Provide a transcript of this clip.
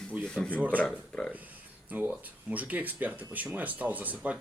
Будет обзорчик. Правильно, правильно. Вот. Мужики-эксперты, почему я стал засыпать?